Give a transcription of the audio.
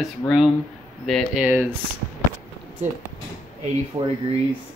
This room that is, it's at 84 degrees.